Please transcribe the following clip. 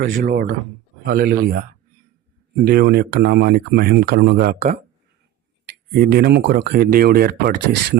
Praise Lord, హల్లెలూయా. దేవుని యొక్క నామానికి మహిమ కలుగునుగాక. ఈ దినము కొరకు దేవుడు ఏర్పాటు చేసిన.